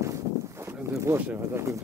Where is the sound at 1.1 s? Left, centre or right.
Right.